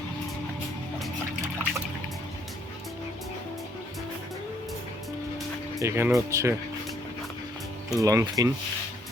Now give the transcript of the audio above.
এখানে হচ্ছে লংফিন।